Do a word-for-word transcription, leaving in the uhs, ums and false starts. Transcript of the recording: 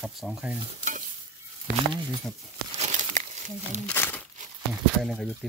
ครับสองไข่หนึ่ง ง่ายเลยครับ ไข่หนึ่งก็อยู่ติด